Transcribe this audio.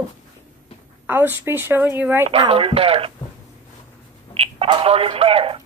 I'll be showing you right now. I'll call you back. I'll call you back.